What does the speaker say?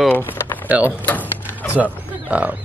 Oh, L. What's up?